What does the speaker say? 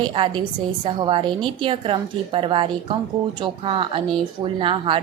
આ દિવસે સવારે નિત્યક્રમથી પરવારી કંકુ, ચોખા અને ફૂલના હાર.